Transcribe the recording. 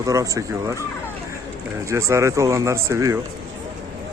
Fotoğraf çekiyorlar. Cesareti olanlar seviyor.